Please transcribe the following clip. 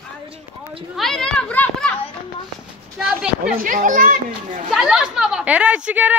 Hayır Eren bırak bırak. Ya bekle. Oğlum kavga etmeyin ya. Gel açma bak. Eren çık Eren.